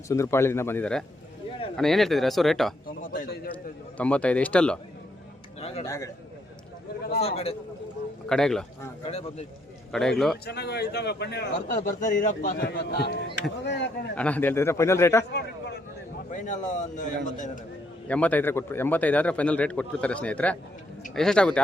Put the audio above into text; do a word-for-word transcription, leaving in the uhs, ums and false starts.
ಸುಂದರಪಾಳ್ಯದಿಂದ ಬಂದಿದ್ದಾರೆ. ಅಣ್ಣ, ಏನು ಹೇಳ್ತಿದ್ದೀರಾ ಹಸು ರೇಟು? ತೊಂಬತ್ತೈದು. ಎಷ್ಟಲ್ಲು? ಕಡೆಗಳು ಕಡೆಗಳು. ಬರ್ತಾರೆ ಬರ್ತಾರೆ ಇರಪ್ಪ ಸ್ವಲ್ಪ. ಅಣ್ಣ, ಅದು ಹೇಳ್ತಿದ್ರೆ final rate? Final ಒಂದು ಎಂಬತ್ತೈದು. ಎಂಬತ್ತೈದರ ಕೊಟ್ಟರು, ಎಂಬತ್ತೈದು ಆದರೆ ಫೈನಲ್ ರೇಟ್ ಕೊಟ್ಬಿಡ್ತಾರೆ ಸ್ನೇಹಿತರೆ. ಎಷ್ಟೆಷ್ಟಾಗುತ್ತೆ?